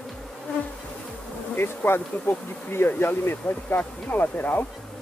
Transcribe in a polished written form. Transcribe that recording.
Esse quadro com um pouco de cria e alimento vai ficar aqui na lateral.